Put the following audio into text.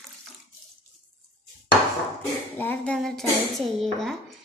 എല്ലാവരും ഇതൊന്ന് ട്രൈ ചെയ്യുക.